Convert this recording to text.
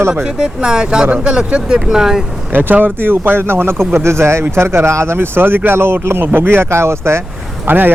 लक्ष देत नाही शासन, का लक्षच देत नाही. याच्यावरती उपाययोजना होणं खूप गरजेचं आहे. विचार करा, आज आम्ही सहज इकडे आलो, म्हटलं मग बघूया काय अवस्था आहे आणि.